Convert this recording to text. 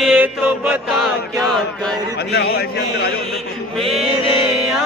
ये तो बता क्या करती थी मेरे।